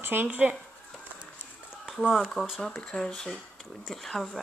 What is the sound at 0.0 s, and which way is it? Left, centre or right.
Speech, right.